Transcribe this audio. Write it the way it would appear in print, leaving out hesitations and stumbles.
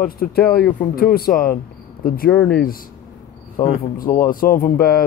Much to tell you from Tucson. The journeys. Some of them bad.